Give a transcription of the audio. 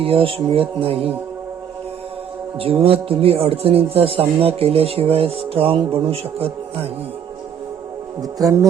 यश मिळत नाही. जीवनात तुम्ही अडचणींचा सामना केल्याशिवाय स्ट्रॉंग बनू शकत नाही. मित्रांनो.